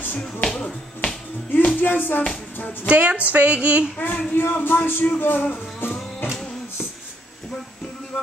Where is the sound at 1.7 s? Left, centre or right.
Left.